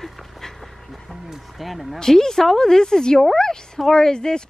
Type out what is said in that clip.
Jeez, all of this is yours? Or is this